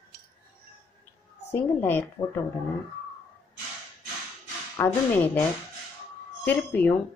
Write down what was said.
Single layer போட்ட உடனே அது மேலே திருப்பியும்.